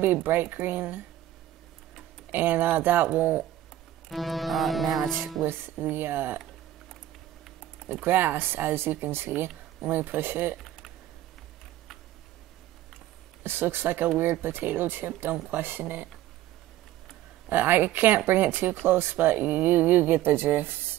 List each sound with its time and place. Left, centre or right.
0.0 s speech: right
2.3 s speech: right
4.1 s music: centre
5.4 s speech: right
7.9 s speech: right
13.4 s speech: right
17.5 s speech: right